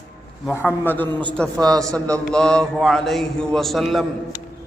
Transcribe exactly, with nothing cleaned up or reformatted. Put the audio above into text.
முஹம்மதுன் முஸ்தபா ஸல்லல்லாஹு அலைஹி வஸல்லம்.